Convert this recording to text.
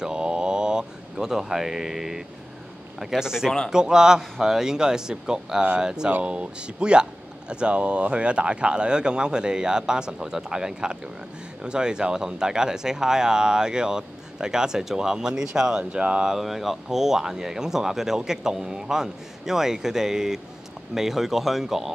咗嗰度係 I guess 一個地方啦。涉谷啦，係啦，應該係涉谷，就 Shibuya 就去咗打卡啦。因為咁啱佢哋有一班神徒就打緊卡咁樣，咁所以就同大家一齊 say hi 啊，跟住我大家一齊做下 money challenge 啊，咁樣個好好玩嘅。咁同埋佢哋好激動，可能因為佢哋未去過香港。